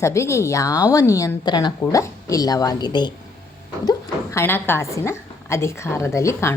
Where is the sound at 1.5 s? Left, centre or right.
Left.